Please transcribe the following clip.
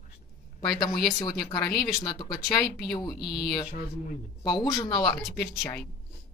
Поэтому я сегодня королевишна, только чай пью и поужинала, а теперь чай.